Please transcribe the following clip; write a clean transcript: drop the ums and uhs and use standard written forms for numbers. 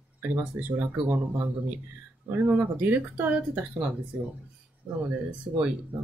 ありますでしょ、落語の番組。あれのなんかディレクターやってた人なんですよ。なので、すごい、